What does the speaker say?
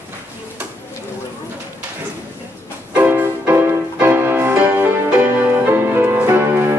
(no speech)